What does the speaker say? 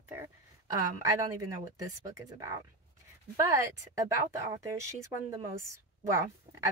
I don't even know what this book is about. But about the author, she's one of the most, well, I